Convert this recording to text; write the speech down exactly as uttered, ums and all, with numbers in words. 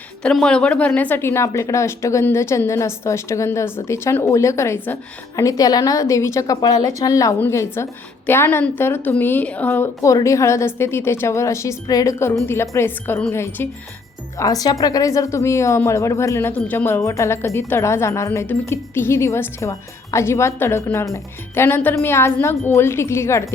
तर मळवट भरण्यासाठी ना आपल्याकडं अष्टगंध चंदन असतं, अष्टगंध असतं, ते छान ओलं करायचं आणि त्याला ना देवीच्या कपाळाला छान लावून घ्यायचं. त्यानंतर तुम्ही कोरडी हळद असते ती त्याच्यावर अशी स्प्रेड करून तिला प्रेस करून घ्यायची. अशा प्रकारे जर तुम्ही मळवट भरले ना, तुमच्या मळवटाला कधी तडा जाणार नाही. तुम्ही कितीही दिवस ठेवा, अजिबात तडकणार नाही. त्यानंतर मी आज ना गोल टिकली काढते.